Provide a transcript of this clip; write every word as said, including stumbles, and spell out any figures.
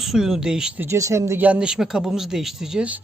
Suyunu değiştireceğiz hem de genleşme kabımızı değiştireceğiz.